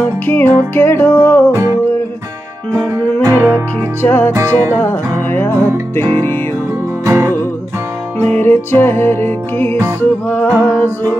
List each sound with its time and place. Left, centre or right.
0.0 s music: left
1.5 s music: right
3.3 s music: right
4.0 s music: left
4.4 s music: right
5.3 s music: left
7.1 s music: right
8.2 s music: left
9.8 s music: right
10.2 s music: left